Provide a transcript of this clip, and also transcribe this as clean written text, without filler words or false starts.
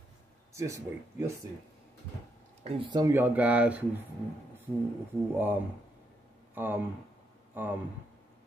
Just wait, you'll see. And some of y'all guys who.